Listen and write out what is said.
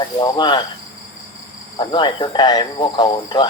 เดี๋ยวมา อันน้อยสุดท้ายมันบ่เข้าตัว